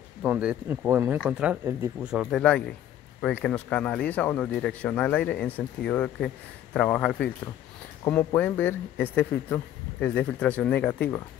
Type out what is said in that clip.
Donde podemos encontrar el difusor del aire, el que nos canaliza o nos direcciona el aire en sentido de que trabaja el filtro. Como pueden ver, este filtro es de filtración negativa.